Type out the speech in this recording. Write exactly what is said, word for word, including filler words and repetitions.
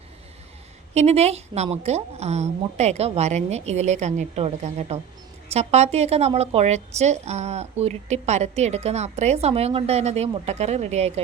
ഇനി ദേ നമുക്ക് മുട്ടയൊക്കെ വരഞ്ഞ് ഇതിലേക്ക് അങ്ങ് ഇട്ട് കൊടുക്കാം കേട്ടോ. ചപ്പാത്തിയൊക്കെ നമ്മൾ കുഴച്ച് ഉരുട്ടി പരത്തി എടുക്കുന്ന അത്രയും സമയം കൊണ്ട് തന്നെ ദേ മുട്ടക്കറി റെഡിയായി.